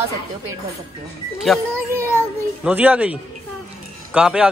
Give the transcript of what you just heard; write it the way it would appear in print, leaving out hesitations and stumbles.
खा सकते हो, पेट भर सकते हो। क्या नोजी आ गई? कहाँ पे आ?